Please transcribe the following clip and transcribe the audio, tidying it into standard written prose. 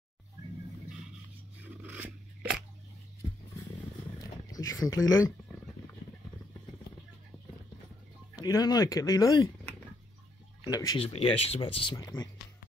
What do you think, Lilo? You don't like it, Lilo? No, she's about to smack me.